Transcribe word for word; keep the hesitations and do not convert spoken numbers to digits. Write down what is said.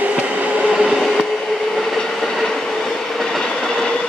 (no speech)